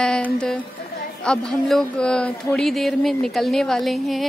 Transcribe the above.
And अब हम लोग थोड़ी देर में निकलने वाले हैं।